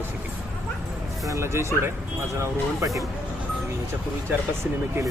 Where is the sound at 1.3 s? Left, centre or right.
Right.